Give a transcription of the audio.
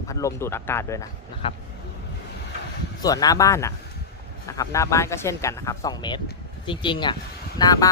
พัดลมดูดอากาศด้วยนะครับ ส่วนหน้าบ้านอ่ะ นะครับ หน้าบ้านก็เช่นกันนะครับ2 เมตร จริงๆอ่ะหน้าบ้าน